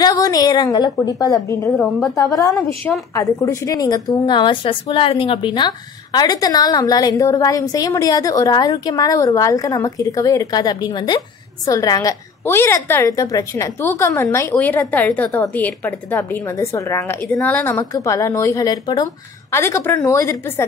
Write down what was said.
இரவு நேரங்களில் குடிப்பது அப்படின்றது ரொம்ப தவறான விஷயம். அது குடிச்சிட்டு நீங்கள் தூங்காமல் ஸ்ட்ரெஸ்ஃபுல்லாக இருந்தீங்க அப்படின்னா அடுத்த நாள் நம்மளால் எந்த ஒரு வேலையும் செய்ய முடியாது. ஒரு ஆரோக்கியமான ஒரு வாழ்க்கை நமக்கு இருக்கவே இருக்காது அப்படின்னு வந்து சொல்கிறாங்க. உயர் ரத்த அழுத்த பிரச்சனை, தூக்கமின்மை உயர் ரத்த அழுத்தத்தை வந்து ஏற்படுத்துது அப்படின்னு வந்து சொல்கிறாங்க. இதனால நமக்கு பல நோய்கள் ஏற்படும். அதுக்கப்புறம் நோய் எதிர்ப்பு